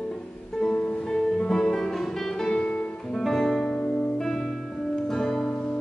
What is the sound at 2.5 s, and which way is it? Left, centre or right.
Music, left.